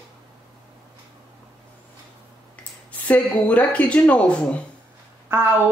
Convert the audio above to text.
Segura aqui de novo. A